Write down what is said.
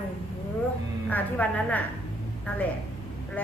หนู ที่วันนั้นน่ะนั่นแหละ